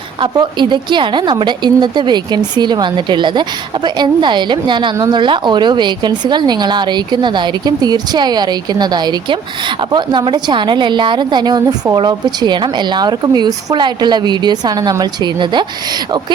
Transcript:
അപ്പോൾ ഇതൊക്കെയാണ് നമ്മുടെ ഇന്നത്തെ വേക്കൻസിയിൽ വന്നിട്ടുള്ളത്. അപ്പോൾ എന്തായാലും ഞാൻ അന്നുള്ള ഓരോ വേക്കൻസികൾ നിങ്ങളെ അറിയിക്കുന്നതായിരിക്കും, തീർച്ചയായും അറിയിക്കുന്നതായിരിക്കും. അപ്പോൾ നമ്മുടെ ചാനൽ എല്ലാവരും തന്നെ ഒന്ന് ഫോളോ അപ്പ് ചെയ്യണം. എല്ലാവർക്കും യൂസ്ഫുൾ ആയിട്ടുള്ള വീഡിയോസാണ് നമ്മൾ ചെയ്യുന്നത്. ഓക്കെ.